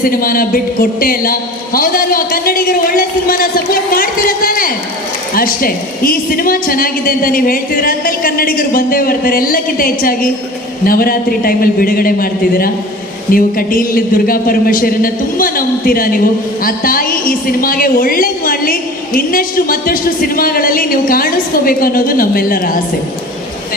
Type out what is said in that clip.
ಸಿನಿಮಾನ ಬಿಟ್ಟು ಕೊಟ್ಟೇ ಇಲ್ಲ, ಹೌದಲ್ವಾ? ಕನ್ನಡಿಗರು ಒಳ್ಳೆ ಸಿನಿಮಾನ ಸಪೋರ್ಟ್ ಮಾಡ್ತೀರಾ ತಾನೆ? ಅಷ್ಟೇ. ಈ ಸಿನಿಮಾ ಚೆನ್ನಾಗಿದೆ ಅಂತ ನೀವು ಹೇಳ್ತಿದ್ರ ಅಂದ್ಮೇಲೆ ಕನ್ನಡಿಗರು ಬಂದೇ ಬರ್ತಾರೆ. ಎಲ್ಲಕ್ಕಿಂತ ಹೆಚ್ಚಾಗಿ ನವರಾತ್ರಿ ಟೈಮಲ್ಲಿ ಬಿಡುಗಡೆ ಮಾಡ್ತಿದ್ದೀರಾ ನೀವು. ಕಟೀಲ್ ದುರ್ಗಾ ಪರಮೇಶ್ವರನ ತುಂಬ ನಂಬ್ತೀರಾ ನೀವು. ಆ ತಾಯಿ ಈ ಸಿನಿಮಾಗೆ ಒಳ್ಳೇದು ಮಾಡಲಿ. ಇನ್ನಷ್ಟು ಮತ್ತಷ್ಟು ಸಿನಿಮಾಗಳಲ್ಲಿ ನೀವು ಕಾಣಿಸ್ಕೋಬೇಕು ಅನ್ನೋದು ನಮ್ಮೆಲ್ಲರ ಆಸೆ.